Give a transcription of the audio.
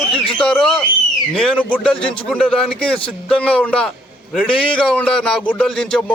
చించుతారో నేను గుడ్డలు చించుకునే దానికి సిద్ధంగా ఉండా, రెడీగా ఉండా. నా గుడ్డలు చించే.